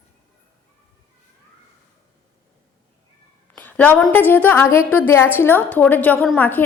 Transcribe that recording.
লবণটা যেহেতু আগে একটু দেয়া ছিল, থোড় যখন মাখিয়ে